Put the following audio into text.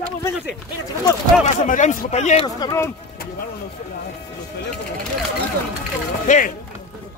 Vénganse, vénganse, ¡No vas a madrear a mis compañeros, cabrón! Se llevaron los teléfonos. ¡Eh!